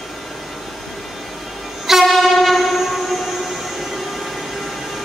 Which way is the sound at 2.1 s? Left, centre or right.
Centre.